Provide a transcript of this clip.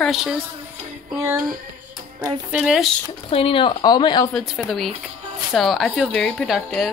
Precious, and I finished planning out all my outfits for the week, so I feel very productive.